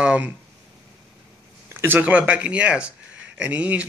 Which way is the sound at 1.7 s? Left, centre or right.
Right.